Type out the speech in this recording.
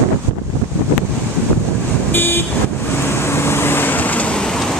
(no speech)